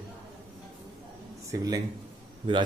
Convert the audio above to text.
शिवलिंग विराज।